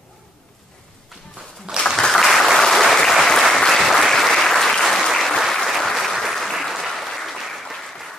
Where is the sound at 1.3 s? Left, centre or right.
Right.